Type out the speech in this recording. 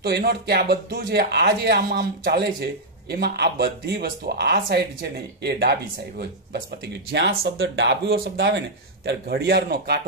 તો એનો અર્થ કે આ બધું જે આ જે આમ આમ ચાલે છે, એમાં આ બધી વસ્તુ આ સાઈડ છે ને એ ડાબી સાઈડ હોય. બસ, પતી ગયું. જ્યાં શબ્દ ડાબીઓ શબ્દ આવે ને ત્યારે ઘડિયાળનો કાંટો.